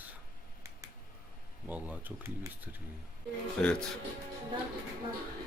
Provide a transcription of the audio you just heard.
Vallahi çok iyi gösteriyor. Evet.